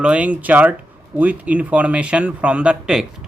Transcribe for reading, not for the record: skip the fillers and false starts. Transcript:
Following chart with information from the text.